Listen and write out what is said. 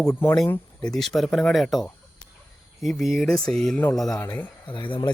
Good morning, Ratheesh Parappanangadi കേട്ടോ. ഈ വീട് സെയിലിനുള്ളതാണ്. അതായത് നമ്മളെ